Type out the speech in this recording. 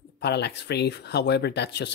parallax free. However, that's just